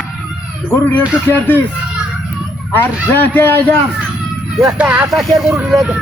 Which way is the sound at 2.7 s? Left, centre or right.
Left.